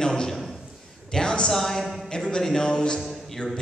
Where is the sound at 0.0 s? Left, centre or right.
Centre.